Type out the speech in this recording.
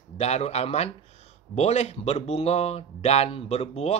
Darul Aman boleh berbunga dan berbuah.